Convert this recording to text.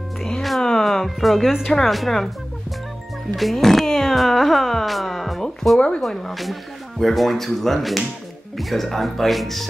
Damn. Bro, give us a turn around, turn around. Damn. Okay. Well, where are we going, Robin? We're going to London because I'm fighting.